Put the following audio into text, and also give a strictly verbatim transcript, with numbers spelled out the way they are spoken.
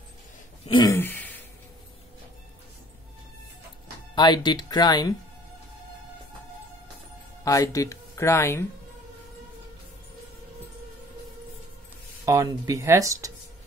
I did crime I did crime on behest.